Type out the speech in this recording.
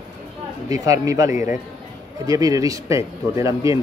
Di farmi valere e di avere rispetto dell'ambiente.